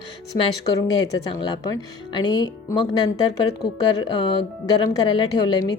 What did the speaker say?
Smash करून घ्यायचं चांगला आपण. आणि मग नंतर परत कुकर गरम करायला ठेवलं आहे मी.